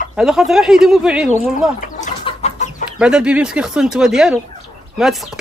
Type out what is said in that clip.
هادو خاطر غير حيدهم وبيعيهم والله. بعدا ال bébé مسكين خصو النتوه ديالو ما تسقط.